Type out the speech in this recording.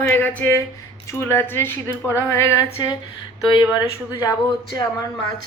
হয়ে গেছে, চুল আঁচড়ে সিঁদুর পরা হয়ে গেছে। তো এবারে শুধু যাব হচ্ছে আমার মাছ।